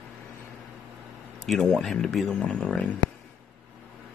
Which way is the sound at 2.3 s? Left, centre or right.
Centre.